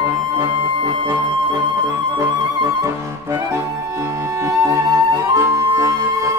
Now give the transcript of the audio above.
(no speech)